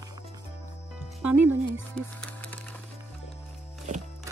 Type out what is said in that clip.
Pani nto ña isi.